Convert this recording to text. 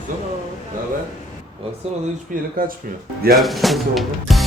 Ne haber? Baksana, o da hiçbir yere kaçmıyor. Diğer kuş nasıl oldu?